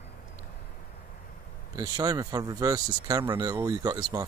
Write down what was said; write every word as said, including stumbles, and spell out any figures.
Be a shame if I reverse this camera and all you got is my